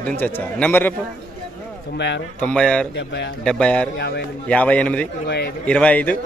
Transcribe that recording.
నుంచి వచ్చా? నెంబర్ రేపు. 96 96 76 76 58 25 25.